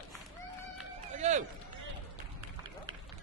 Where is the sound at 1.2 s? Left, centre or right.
Right.